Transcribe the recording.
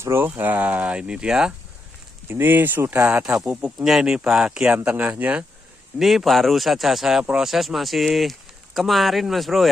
Bro, nah, ini dia. Ini sudah ada pupuknya ini bagian tengahnya. Ini baru saja saya proses masih kemarin Mas Bro.